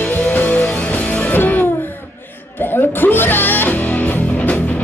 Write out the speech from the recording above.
Barracuda.